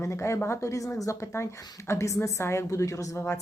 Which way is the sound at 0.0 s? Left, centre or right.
Left.